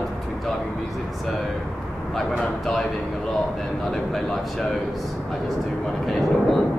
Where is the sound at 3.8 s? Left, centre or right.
Centre.